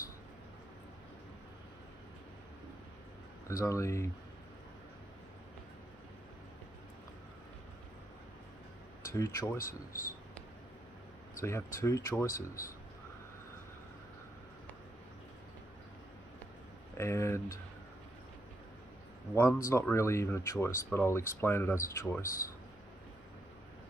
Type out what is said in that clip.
There's only two choices. So you have two choices. And one's not really even a choice, but I'll explain it as a choice.